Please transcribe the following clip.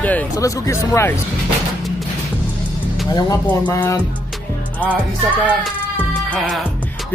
Day. So let's go get some rice. Maayong hapon, ma'am. Isa ka. Ha.